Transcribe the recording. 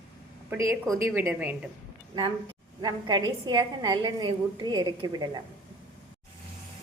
அப்படியே கொதிவிட வேண்டும். நாம் கடைசியாக நல்லெண்ணெய் ஊற்றி இறக்கிவிடலாம்.